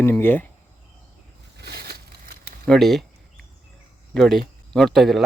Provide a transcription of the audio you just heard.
ನಿಮಗೆ. ನೋಡಿ ನೋಡಿ, ನೋಡ್ತಾ ಇದ್ದೀರಲ್ಲ.